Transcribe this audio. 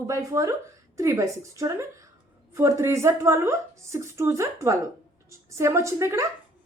2/4, 3/6. చూడండి, 4 3 జ 12, 6 2 జ 12, సేమ్ వచ్చింది ఇక్కడ.